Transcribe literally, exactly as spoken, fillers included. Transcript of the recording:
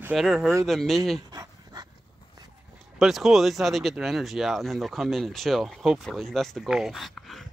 Better her than me. But it's cool. This is how they get their energy out, and then they'll come in and chill. Hopefully. That's the goal.